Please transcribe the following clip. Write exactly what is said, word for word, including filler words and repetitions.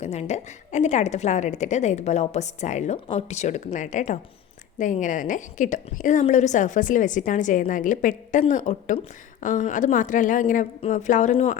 കൊടുക്കുന്നുണ്ട്. എന്നിട്ട് അടുത്ത ഫ്ലവർ എടുത്തിട്ട് ദേ ഇതുപോലെ ഓപ്പോസിറ്റ് സൈഡിലും ഒട്ടിച്ചു കൊടുക്കുന്നുണ്ട് കേട്ടോ. ഇതിങ്ങനെ തന്നെ കിട്ടും. ഇത് നമ്മളൊരു സർഫസിൽ വെച്ചിട്ടാണ് ചെയ്യുന്നതെങ്കിൽ പെട്ടെന്ന് ഒട്ടും. അത് മാത്രമല്ല, ഇങ്ങനെ ഫ്ലവറൊന്നും.